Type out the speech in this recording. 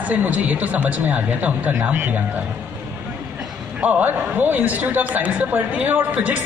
से मुझे ये तो समझ में आ गया था उनका नाम प्रियंका है और वो institute of science में पढ़ती हैं और फिजिक्स।